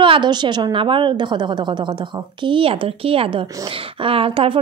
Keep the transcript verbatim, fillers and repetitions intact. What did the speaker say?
আদর শেষ হয় না, আবার দেখো দেখো দেখো দেখো দেখো কি আদর কি আদর। আর তারপর।